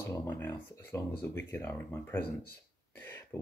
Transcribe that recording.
On my mouth as long as the wicked are in my presence. But